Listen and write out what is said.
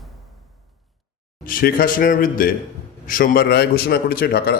শেখ হাসিনার বিরুদ্ধে সোমবার রায় ঘোষণা করেছে ঢাকার।